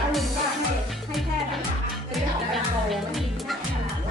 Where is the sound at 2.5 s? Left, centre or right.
Centre.